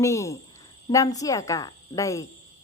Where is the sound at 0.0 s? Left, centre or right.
Centre.